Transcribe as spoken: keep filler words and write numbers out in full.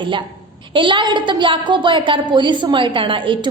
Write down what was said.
ഇല്ല. എല്ലായിടത്തും യാക്കോബായക്കാർ പോലീസുമായിട്ടാണ്.